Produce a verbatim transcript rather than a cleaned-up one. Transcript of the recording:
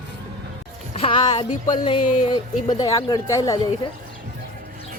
હા, દીપલ ને એ બધા આગળ ચાલ્યા જાય છે.